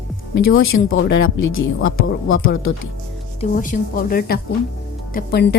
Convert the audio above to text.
म्हणजे washing powder आपली जी वापरतो ती वॉशिंग पावडर टाकून त्या पांढऱ्या.